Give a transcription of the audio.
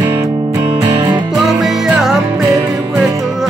Blow me up, baby, with